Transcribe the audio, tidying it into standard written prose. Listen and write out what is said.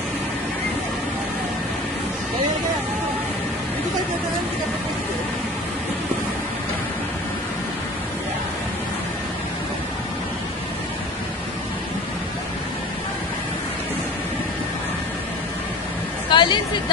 Colin, sit.